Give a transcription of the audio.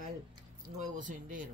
Nuevo Sendero.